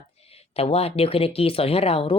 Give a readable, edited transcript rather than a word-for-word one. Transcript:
แต่ว่าเดลคาร์เนกีสอนให้เรารู้